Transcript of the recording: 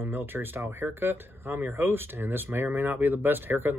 Military Style Haircut. I'm your host, and this may or may not be the best haircut in